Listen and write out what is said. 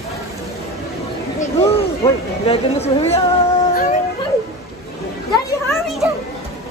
Wait, we gotta get this one. Hurry up! Daddy, hurry!